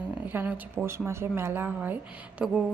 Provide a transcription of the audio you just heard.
এখানে হচ্ছে পৌষ মাসে মেলা হয়। তো।